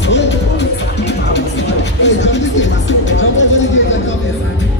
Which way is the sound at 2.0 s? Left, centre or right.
Left.